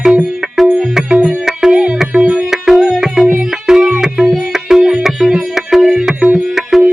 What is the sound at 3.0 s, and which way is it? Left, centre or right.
Tabla, centre.